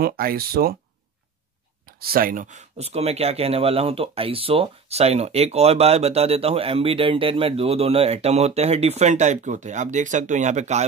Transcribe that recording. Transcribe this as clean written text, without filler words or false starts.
हूँ iso cyano, उसको मैं क्या कहने वाला हूं तो आइसो साइनो। एक और बार बता देता हूं, एम्बिडेंटेट में दो दोनों एटम होते हैं, डिफरेंट टाइप के होते हैं। आप देख सकते हो यहाँ पे।